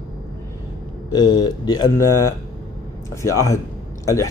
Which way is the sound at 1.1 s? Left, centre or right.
Centre.